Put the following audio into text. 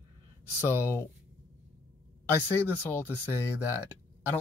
So I say this all to say that I don't